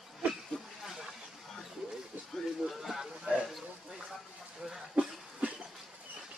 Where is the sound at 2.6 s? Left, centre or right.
Centre.